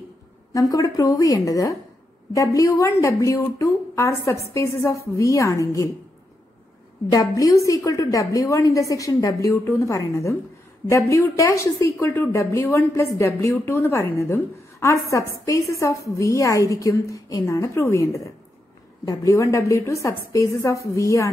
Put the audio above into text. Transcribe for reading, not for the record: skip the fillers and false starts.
നമുക്കിവിടെ പ്രൂവ് ചെയ്യേണ്ടത് W1 W2 are subspaces of V ആണെങ്കിൽ W is equal to W1 intersection W2 എന്ന് പറയുന്നതും W dash is equal to W1 plus W2 എന്ന് പറയുന്നതും R subspaces of V ആയിരിക്കും എന്നാണ് പ്രൂവ് ചെയ്യേണ്ടത്. W1 W2 subspaces of V.